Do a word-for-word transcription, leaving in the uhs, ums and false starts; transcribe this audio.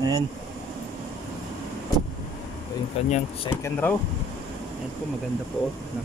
Ayan. Ito yung kanyang second row. Ayan po, maganda po. Oh.